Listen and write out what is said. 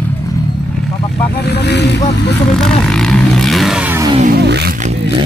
Pabakbakan nila ni Juan, Bunso Quintana.